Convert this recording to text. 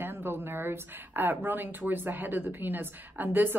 Pudendal nerves running towards the head of the penis, and this